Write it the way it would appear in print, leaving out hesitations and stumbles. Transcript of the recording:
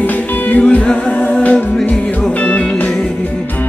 You love me only.